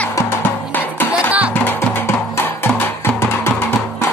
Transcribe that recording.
Ini.